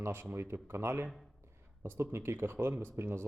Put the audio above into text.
Нашому YouTube каналі. Наступні кілька хвилин ми спільно з